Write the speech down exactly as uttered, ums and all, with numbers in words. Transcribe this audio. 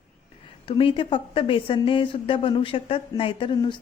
तुम्ही इथे फक्त बेसनने सुद्धा बनवू शकतात, नाहीतर नुसतं.